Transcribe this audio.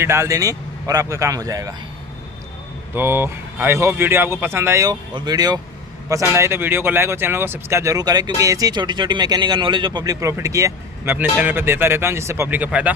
डाल देनी और आपका काम हो जाएगा। तो I hope video आपको पसंद आई हो, और वीडियो पसंद आई तो वीडियो को लाइक और चैनल को सब्सक्राइब जरूर करें, क्योंकि ऐसी छोटी छोटी मैकेनिकल नॉलेज जो पब्लिक प्रॉफिट की है मैं अपने चैनल पर देता रहता हूँ, जिससे पब्लिक का फ़ायदा।